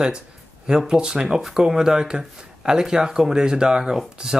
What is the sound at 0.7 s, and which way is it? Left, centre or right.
Speech, centre.